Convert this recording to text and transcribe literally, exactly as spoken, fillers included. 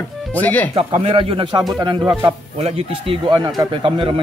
Sige. Wala, Kap, kamera jud nagsabot anang duha, Kap. Wala jud testigo ana, Kap, kay kamera man.